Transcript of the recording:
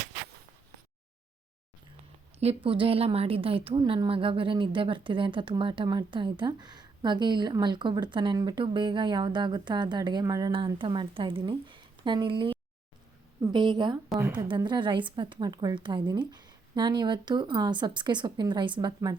ಇಲ್ಲಿ ಪೂಜೆ ಎಲ್ಲ ಮಾಡಿದ್ದಾಯಿತು. ನನ್ನ ಮಗ ಬೇರೆ ನಿದ್ದೆ ಬರ್ತಿದೆ ಅಂತ ತುಂಬ ಹಠ ಮಾಡ್ತಾ ಇದ್ದ. ಹಾಗೆ ಇಲ್ಲಿ ಮಲ್ಕೊಬಿಡ್ತಾನೆ ಅಂದ್ಬಿಟ್ಟು ಬೇಗ ಯಾವುದಾಗುತ್ತಾ ಅದು ಅಡುಗೆ ಮಾಡೋಣ ಅಂತ ಮಾಡ್ತಾಯಿದ್ದೀನಿ. ನಾನಿಲ್ಲಿ ಬೇಗ ಅಂಥದ್ದಂದರೆ ರೈಸ್ ಬಾತ್ ಮಾಡ್ಕೊಳ್ತಾ ಇದ್ದೀನಿ. ನಾನಿವತ್ತು ಸಬ್ಸಿಗೆ ಸೊಪ್ಪಿನ ರೈಸ್ ಬಾತ್ ಮಾಡ್ತಾ.